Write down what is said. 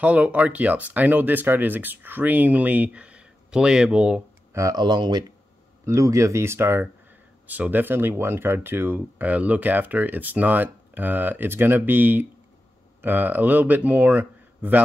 Holo Archeops. I know this card is extremely playable along with Lugia V-Star, so definitely one card to look after. It's not, it's gonna be a little bit more